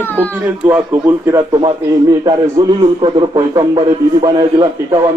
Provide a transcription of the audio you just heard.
ফকিরের দোয়া কবুল কইরা তোমার এই মেয়েটারে জলিলুল কদর পয়গম্বরের বিবি বানায় দিলাম, এটাও আমি।